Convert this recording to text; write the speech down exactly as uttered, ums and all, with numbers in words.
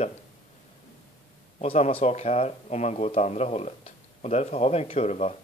Och samma sak här om man går åt andra hållet. Och därför har vi en kurva.